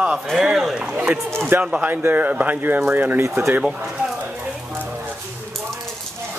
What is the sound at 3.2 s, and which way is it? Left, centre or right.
Speech, right.